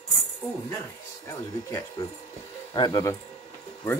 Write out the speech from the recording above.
Oh, nice. That was a good catch, boo. All right, Bubba. We're